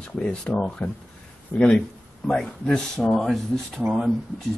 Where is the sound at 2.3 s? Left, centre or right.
Centre.